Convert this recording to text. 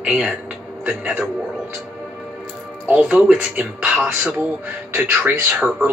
And the netherworld. Although it's impossible to trace her